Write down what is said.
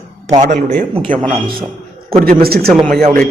பாடலுடைய முக்கியமான அம்சம். குறிஞ்சி மிஸ்டிக் செல்வம் ஐயாவுடைய.